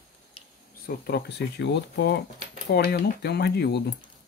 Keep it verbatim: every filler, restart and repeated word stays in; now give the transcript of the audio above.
Se eu troco esses diodos, porém eu não tenho mais diodo.